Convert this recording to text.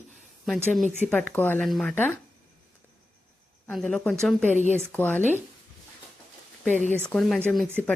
మంచిగా మిక్సీ పట్టుకోవాలన్నమాట. అందులో కొంచెం పెరిగేసుకోవాలి. పెరిగేసుకొని మంచిగా మిక్సీ.